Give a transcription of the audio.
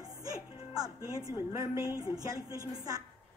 Sick of dancing with mermaids and jellyfish massage.